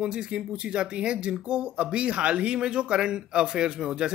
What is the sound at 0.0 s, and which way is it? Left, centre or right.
Speech, right.